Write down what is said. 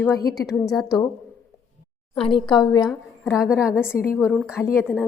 जीवाही तिथून जातो आणि काव्या राग राग शिडीवरून खाली येताना.